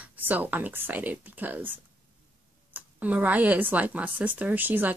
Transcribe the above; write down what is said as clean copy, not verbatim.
So I'm excited because Mariah is like my sister. She's like